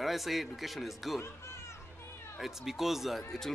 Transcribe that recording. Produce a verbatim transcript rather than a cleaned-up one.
When I say education is good, it's because uh, it will.